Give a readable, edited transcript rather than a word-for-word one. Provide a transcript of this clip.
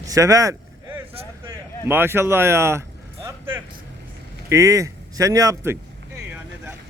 Sefer. Maşallah ya. İyi. Sen ne yaptın? İyi ya, neden?